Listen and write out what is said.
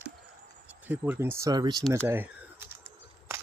People would have been so rich in their day.